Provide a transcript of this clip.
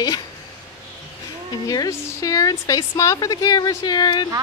And here's Sharon's face. Smile for the camera, Sharon.